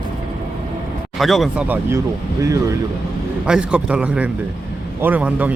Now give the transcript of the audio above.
가격은 싸다. 2유로, 1유로, 1유로. 아이스 커피 달라 그랬는데 얼음 한 덩이.